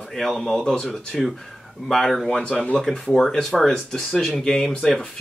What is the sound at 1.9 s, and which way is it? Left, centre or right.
Speech, centre.